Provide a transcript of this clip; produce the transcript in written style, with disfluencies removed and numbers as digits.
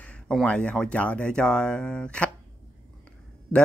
Ở ngoài hội chợ để cho khách.